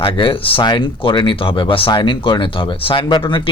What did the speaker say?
আগে সাইন করে নিতে হবে বা সাইন ইন করে নিতে হবে। সাইন বাটনে।